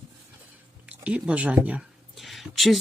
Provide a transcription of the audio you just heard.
І бажання. Чи